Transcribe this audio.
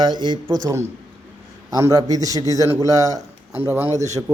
এই প্রথম আমরা বিদেশি ডিজাইনগুলা আমরা বাংলাদেশে।